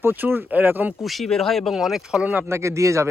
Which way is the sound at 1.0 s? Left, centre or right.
Centre.